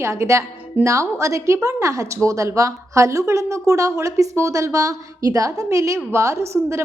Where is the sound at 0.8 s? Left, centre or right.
Right.